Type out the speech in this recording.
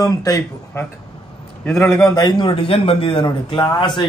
Type. ಇದ್ರೊಳಗೆ ಒಂದು 500 design ಬಂದಿದೆ ನೋಡಿ, ಕ್ಲಾಸ್.